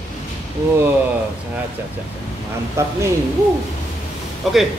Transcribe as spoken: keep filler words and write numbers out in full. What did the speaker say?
Wah, sehat, sehat, sehat. Mantap nih. Wuh. Oke.